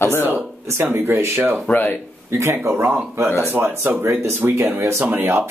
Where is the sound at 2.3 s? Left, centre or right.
Right.